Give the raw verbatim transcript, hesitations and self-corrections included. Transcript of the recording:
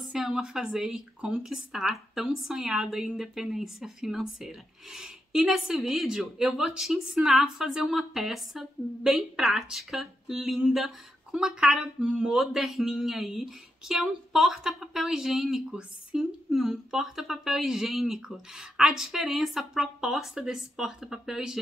Você ama fazer e conquistar a tão sonhada independência financeira. E nesse vídeo eu vou te ensinar a fazer uma peça bem prática, linda, com uma cara moderninha aí, que é um porta-papel higiênico. Sim, um porta-papel higiênico. A diferença, a proposta desse porta-papel higiênico